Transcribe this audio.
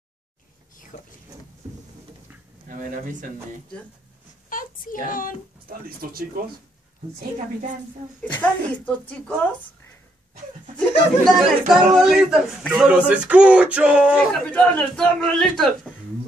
Híjole. A ver, avísenme. Acción. ¿Están listos, chicos? Sí, capitán. ¿Están listos, chicos? Sí, capitán, estamos listos. ¡No los escucho! Sí, capitán, estamos listos.